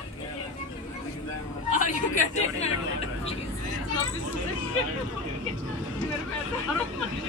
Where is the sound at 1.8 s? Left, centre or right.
Left.